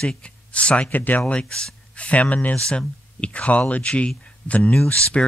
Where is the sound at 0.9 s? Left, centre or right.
Left.